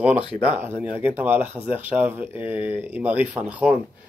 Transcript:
החידה, אז אני אנגן את המהלך הזה עכשיו עם הריף הנכון.